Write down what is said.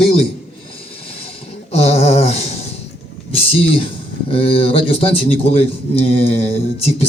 А всі радіостанції ніколи цих пісень.